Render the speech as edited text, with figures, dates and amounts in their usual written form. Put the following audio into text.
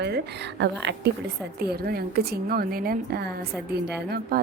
അപ്പോൾ അടിപൊളി സദ്യയായിരുന്നു. ഞങ്ങൾക്ക് ചിങ്ങം ഒന്നിനും സദ്യ ഉണ്ടായിരുന്നു. അപ്പോൾ.